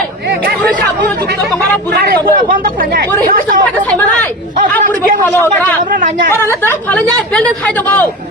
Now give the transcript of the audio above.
Bwrwi sa bwrwi juki tongmara bwrwi tongo. Bwrwi hwnwi chwng bai saimanai. A bwrwi bo phalo drug. Borok le drug phalwi nai building khai tongo.